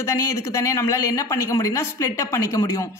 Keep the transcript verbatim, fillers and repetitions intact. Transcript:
தனியாக இதுக்கு தனியாக நம்மளால் என்ன பண்ணிக்க முடியும்னா ஸ்ப்ளிட் அப் பண்ணிக்க முடியும்.